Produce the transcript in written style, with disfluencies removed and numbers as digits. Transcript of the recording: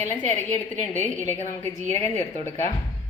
എല്ലാം ചിരകി എടുത്തിട്ടുണ്ട്. ഇതിലേക്ക് നമുക്ക് ജീരകം ചേർത്ത് കൊടുക്കാം.